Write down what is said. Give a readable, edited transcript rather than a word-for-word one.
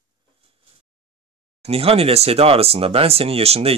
Nihan ile Seda arasında ben senin yaşında.